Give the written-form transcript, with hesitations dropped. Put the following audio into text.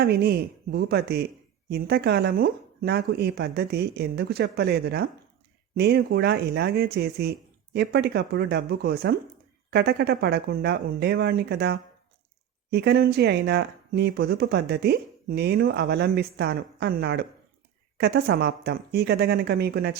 విని భూపతి, ఇంతకాలము నాకు ఈ పద్ధతి ఎందుకు చెప్పలేదురా? నేను కూడా ఇలాగే చేసి ఎప్పటికప్పుడు డబ్బు కోసం కటకట పడకుండా ఉండేవాణ్ణి కదా. ఇక నుంచి అయినా నీ పొదుపు పద్ధతి నేను అవలంబిస్తాను అన్నాడు. కథ సమాప్తం. ఈ కథ గనక మీకు నచ్చి